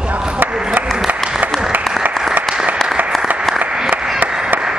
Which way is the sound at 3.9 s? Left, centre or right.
Right.